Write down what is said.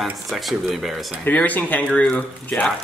It's actually really embarrassing. Have you ever seen Kangaroo Jack?